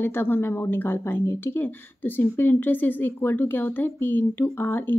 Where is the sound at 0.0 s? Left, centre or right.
Left.